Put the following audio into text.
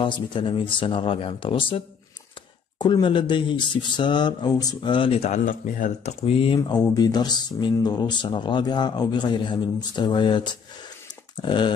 خاص بتلاميذ السنة الرابعة متوسط. كل من لديه استفسار أو سؤال يتعلق بهذا التقويم أو بدرس من دروس السنة الرابعة أو بغيرها من مستويات.